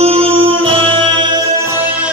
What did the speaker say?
(no speech)